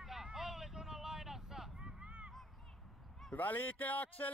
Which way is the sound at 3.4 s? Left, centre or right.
Left.